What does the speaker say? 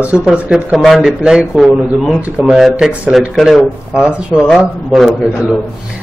Superscript command apply کو، نو زمونږ چې کوم text select کړی و، هغه څه شو؟ هغه بل وخېتلو.